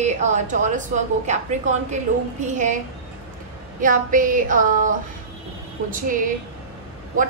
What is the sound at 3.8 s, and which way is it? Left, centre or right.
A woman's voice, right.